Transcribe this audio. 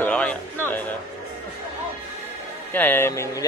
Thử lắm anh ạ. Đây, đây. Cái này mình.